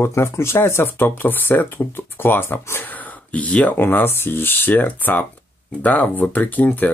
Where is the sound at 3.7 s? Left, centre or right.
Left.